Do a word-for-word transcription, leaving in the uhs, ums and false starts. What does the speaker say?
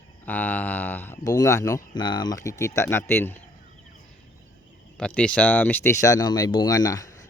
ah, bunga, no, na makikita natin. Pati sa mistisa, no, may bunga na.